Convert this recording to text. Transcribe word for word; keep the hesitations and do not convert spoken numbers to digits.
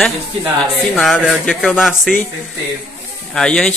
Dia de finado, é. Finado, é o dia que eu nasci. Com certeza. Aí a gente